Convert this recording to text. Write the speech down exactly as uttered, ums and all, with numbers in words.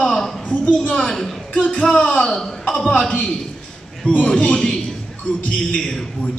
Hubungan kekal abadi. Budi, ku kilir budi.